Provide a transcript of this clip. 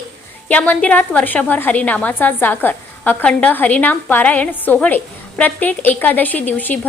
या मंदिरात वर्षभर हरिनामाचा जागर, अखंड हरिनाम पारायण सोहळे प्रत्येक एकादशी दिवशी.